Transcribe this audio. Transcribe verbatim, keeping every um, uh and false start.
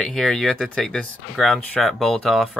Right here, you have to take this ground strap bolt off.